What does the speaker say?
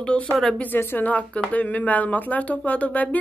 Sonra biznes yönü haqqında ümumi məlumatlar topladıq və bir